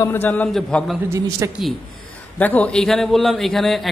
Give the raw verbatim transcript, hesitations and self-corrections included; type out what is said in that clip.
আমরা জানলাম যে ভগ্নাংশ জিনিসটা কি। দেখো, এইখানে বললাম এখানে।